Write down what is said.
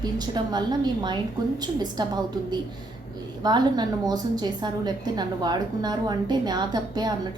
అనిపించడం వల్ల మీ మైండ్ కొంచెం డిస్టర్బ్ అవుతుంది. వాళ్ళు నన్ను మోసం చేశారు, లేకపోతే నన్ను వాడుకున్నారు అంటే నా తప్పే అన్నట్లు.